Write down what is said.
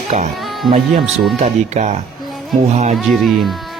กาสมาเยี่ยมศูนย์ตาดีกา มูฮาญิรีน